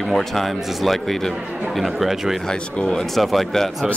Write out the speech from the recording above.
More times is likely to, you know, graduate high school and stuff like that. So.